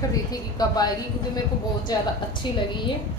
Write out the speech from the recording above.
कर रही थी कि कब आएगी, क्योंकि मेरे को बहुत ज़्यादा अच्छी लगी ये।